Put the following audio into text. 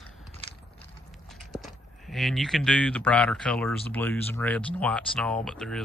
And you can do the brighter colors, the blues and reds and whites and all, but there